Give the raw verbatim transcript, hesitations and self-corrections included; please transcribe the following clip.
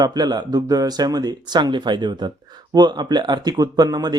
आपल्याला दुग्ध व्यवसायामध्ये चांगले फायदे होतात व आपल्या आर्थिक उत्पन्नामध्ये.